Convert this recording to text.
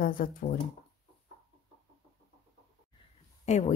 Zatvorim. Evo.